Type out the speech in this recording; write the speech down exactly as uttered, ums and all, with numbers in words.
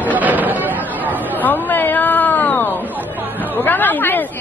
好美哦！我刚刚一片。